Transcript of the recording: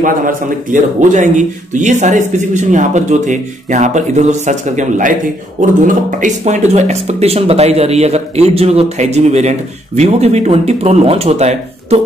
बाद हमारे सामने क्लियर हो जाएंगी। तो ये सारे स्पेसिफिकेशन यहाँ पर जो थे, यहाँ पर इधर उधर सर्च करके हम लाए थे और दोनों का प्राइस पॉइंट जो है एक्सपेक्टेशन बताई जा रही है। अगर 8 GB और 28 GB variant Vivo के V20 Pro launch होता है तो।